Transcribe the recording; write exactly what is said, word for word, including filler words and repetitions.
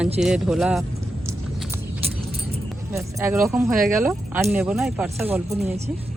চিড়ে ঢোলা, ব্যাস একরকম হয়ে গেল, আর নেবো না। এই পার্সা গল্প নিয়েছি।